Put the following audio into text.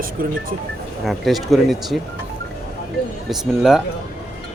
করে নিচ্ছি। হ্যাঁ, টেস্ট করে নিচ্ছি। বিসমিল্লাহ।